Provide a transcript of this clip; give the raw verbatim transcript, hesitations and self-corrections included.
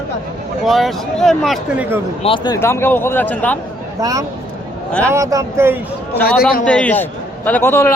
বয়স এই মাস তিনেক হবে। মাস তিনেক। দাম কেমন, কত যাচ্ছেন দাম? দাম হ্যাঁ? চাওয়া দাম তেইশ। চাওয়া দাম তেইশ। তাহলে কত হলে?